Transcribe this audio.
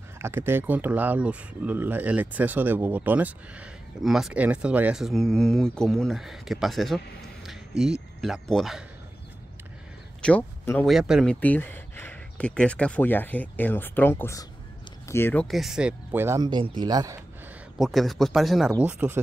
Hay que tener controlado el exceso de bobotones. Más en estas variedades es muy común que pase eso. Y la poda. Yo no voy a permitir que crezca follaje en los troncos. Quiero que se puedan ventilar, porque después parecen arbustos.